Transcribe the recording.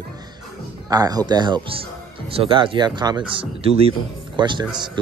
All right, hope that helps. So guys, you have comments, do leave them. Questions, do.